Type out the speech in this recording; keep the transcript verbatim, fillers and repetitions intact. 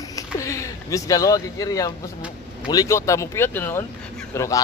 Bis galawa kay kiri yang muliko ta mo piyot noon. Pero.